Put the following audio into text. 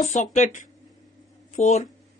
Socket for.